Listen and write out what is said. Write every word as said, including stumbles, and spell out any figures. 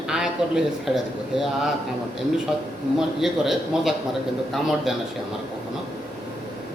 আ করলে হে ছাড়া দিব, হে আ কামড় এমনি ইয়ে করে মজাক মারে, কিন্তু কামড় দেয় না সে আমার কখনো।